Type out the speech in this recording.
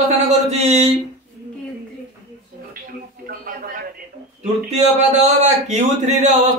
ଅବସ୍ଥାନ କରୁଛି? ତୃତୀୟ ପାଦ ବା Q3 ରେ।